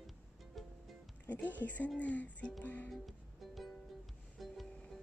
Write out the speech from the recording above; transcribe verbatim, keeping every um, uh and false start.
快啲起身啦，小白。